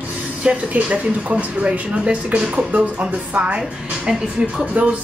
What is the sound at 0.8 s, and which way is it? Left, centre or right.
A woman's voice, right.